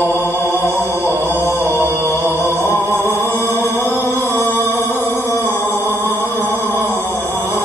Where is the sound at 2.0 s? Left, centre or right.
Left.